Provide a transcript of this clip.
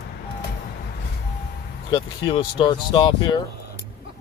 It's got the keyless start stop here.